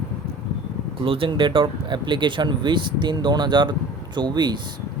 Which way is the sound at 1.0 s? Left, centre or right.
Right.